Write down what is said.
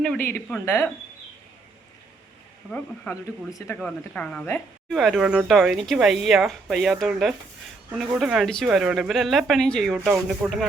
ഇവിടെ ഇരിപ്പുണ്ട്. അപ്പം അതോട്ട് കുളിച്ചിട്ടൊക്കെ വന്നിട്ട് കാണാവേ. വരുവാണ് കേട്ടോ. എനിക്ക് വയ്യാത്തതുകൊണ്ട് ഉണ്ണിക്കൂട്ടൻ അടിച്ചു വരുവാണ്. ഇവരെല്ലാ പണിയും ചെയ്യും കേട്ടോ. ഉണ്ണിക്കൂട്ടൻ.